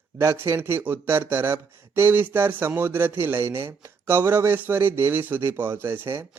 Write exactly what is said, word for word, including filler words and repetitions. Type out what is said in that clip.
દક્ષિણથી ઉત્તર તરફ તે વિસ્તાર સમુદ્રથી લઈને કૌરવેશ્વરી દેવી સુધી પહોંચે છે.